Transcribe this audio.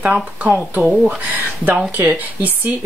Tempe contour. Donc ici,